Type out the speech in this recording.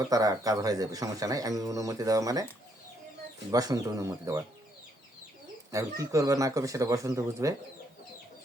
তারা কাজ হয়ে যাবে, সমস্যা নাই। আমি অনুমতি দেওয়া মানে বসন্ত অনুমতি দেওয়া। এখন কী করবে না করবে সেটা বসন্ত বুঝবে।